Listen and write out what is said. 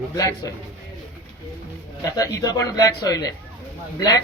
Black soil. आता इथं पण ब्लॅक सॉइल आहे. ब्लॅक.